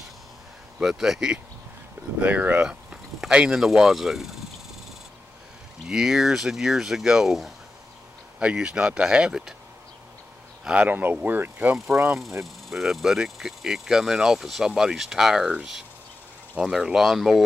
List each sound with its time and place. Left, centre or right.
0.7 s speech: centre
2.1 s speech: centre
5.9 s speech: centre
10.6 s speech: centre
12.4 s speech: centre